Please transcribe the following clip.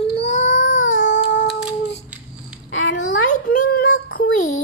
Blows. And Lightning McQueen.